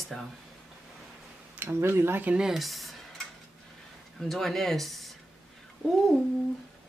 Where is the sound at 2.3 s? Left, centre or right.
Centre.